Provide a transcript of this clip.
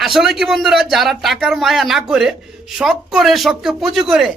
আসলে কি বন্ধুরা, যারা টাকার মায়া না করে শখ করে শখকে পুঁজি করে।